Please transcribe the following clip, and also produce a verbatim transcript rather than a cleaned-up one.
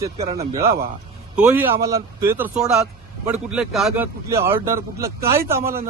शेतकऱ्यांना मिळावा, तोही आम्हाला ते तर सोडाच, पण कुठले कागद, कुठली ऑर्डर, कुठलं काहीच आम्हाला.